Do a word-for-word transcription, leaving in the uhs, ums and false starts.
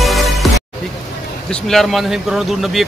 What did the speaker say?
बिस्मिल्लाहिर्रहमानिर्रहीम। करोड़ दूर नबी।